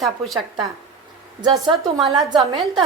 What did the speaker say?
थापू शकता, जसं तुम्हाला जमेल.